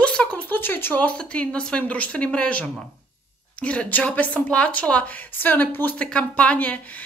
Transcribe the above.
U svakom slučaju ću ostati na svojim društvenim mrežama. Jer džabe sam plaćala sve one puste kampanje.